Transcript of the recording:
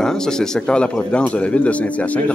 Ça, c'est le secteur de la Providence de la ville de Saint-Hyacinthe.